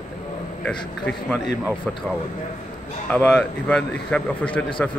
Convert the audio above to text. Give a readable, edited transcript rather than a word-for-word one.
kriegt man eben auch Vertrauen. Aber ich meine, ich habe auch Verständnis dafür.